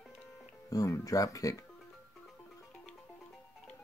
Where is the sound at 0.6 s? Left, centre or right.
Left.